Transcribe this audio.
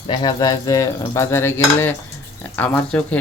দেখা যায় যে বাজারে গেলে আমার চোখে।